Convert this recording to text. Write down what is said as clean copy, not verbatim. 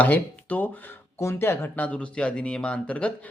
आहे तो कोणत्या घटना दुरुस्ती अधिनियमाअंतर्गत?